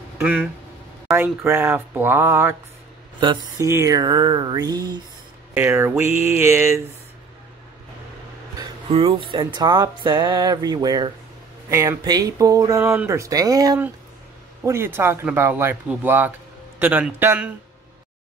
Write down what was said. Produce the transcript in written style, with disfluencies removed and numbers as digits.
Minecraft blocks, the series. Here we is. Roofs and tops everywhere. And people don't understand. What are you talking about, light blue block? Dun dun dun.